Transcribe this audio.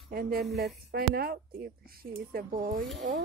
And then let's find out if she is a boy or